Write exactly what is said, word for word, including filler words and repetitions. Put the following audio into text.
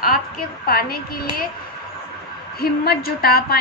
आपके पाने के लिए हिम्मत जुटा पाएँ।